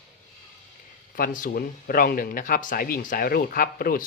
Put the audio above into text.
ฟัน0รอง1นะครับ สายวิ่งสายรูดครับรูด